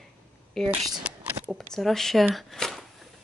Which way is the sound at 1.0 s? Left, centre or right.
Right.